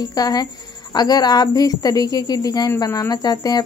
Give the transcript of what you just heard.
तरीका है। अगर आप भी इस तरीके की डिज़ाइन बनाना चाहते हैं।